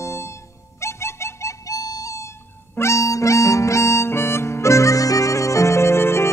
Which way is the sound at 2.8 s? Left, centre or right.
Left.